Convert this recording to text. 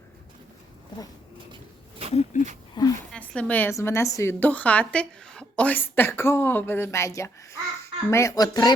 Давай. Несли ми з Ванесою до хати ось такого ведмедя. Ми отримали.